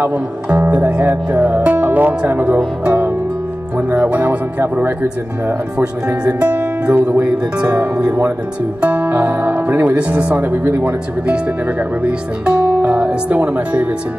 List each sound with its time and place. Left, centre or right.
0.0 s music: right
3.7 s speech: right
5.8 s music: right
7.0 s speech: right
7.5 s music: centre
9.7 s speech: right
9.9 s music: centre
10.4 s speech: right
10.8 s music: centre